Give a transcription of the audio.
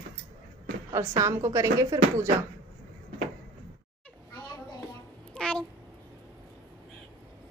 और शाम को करेंगे फिर पूजा। आ रही।